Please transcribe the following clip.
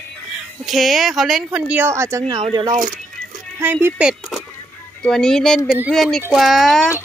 โอเคเขาเล่นคนเดียวอาจจะเหงาเดี๋ยวเรา ให้พี่เป็ด ตัวนี้เล่นเป็นเพื่อนดีกว่า